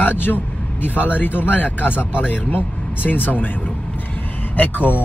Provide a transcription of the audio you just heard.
Coraggio di farla ritornare a casa a Palermo senza un euro. Ecco.